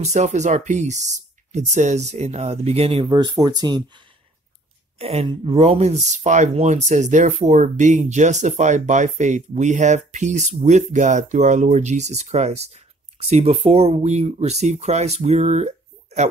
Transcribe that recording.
Himself is our peace, it says in the beginning of verse 14. And Romans 5:1 says, therefore, being justified by faith, we have peace with God through our Lord Jesus Christ. See, before we received Christ, we were at